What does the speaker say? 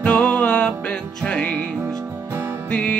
Know I've been changed. The